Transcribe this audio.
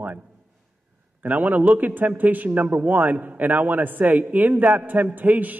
And I want to look at temptation number one, and I want to say in that temptation,